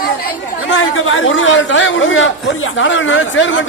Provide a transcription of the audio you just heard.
ஒரு வாரம் டைம் கொடுங்க. சேர்மன்.